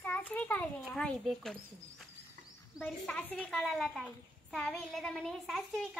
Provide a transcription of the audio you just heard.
ಸಾಸಿವೆ ಕಾಳಿದೆಯಾ? ಹಾ, ಇದೇ, ಕೊಡ್ತೀನಿ. ಬರೀ ಸಾಸಿವೆ ಕಾಳಲ್ಲ ತಾಯಿ, ಸಾವೇ ಇಲ್ಲದ ಮನೆ ಸಾಸಿವೆ.